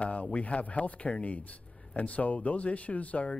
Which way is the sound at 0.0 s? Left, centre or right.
Left.